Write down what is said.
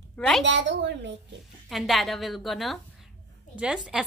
Right? And Dada will make it. And Dada will gonna just